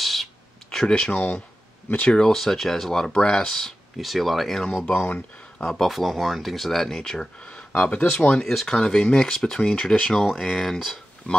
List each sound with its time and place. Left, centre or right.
0.0 s a sound: centre
1.1 s speech: left
2.0 s speech: centre
4.0 s speech: centre
4.9 s speech: left
5.7 s speech: centre
7.7 s speech: left
8.5 s speech: centre
10.3 s speech: centre
11.3 s speech: left